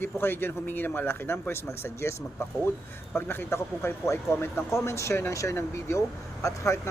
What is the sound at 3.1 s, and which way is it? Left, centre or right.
A man's voice, left.